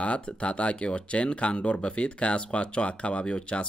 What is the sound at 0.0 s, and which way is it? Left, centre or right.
Speech, left.